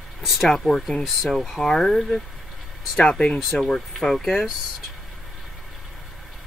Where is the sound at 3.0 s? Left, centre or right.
Centre.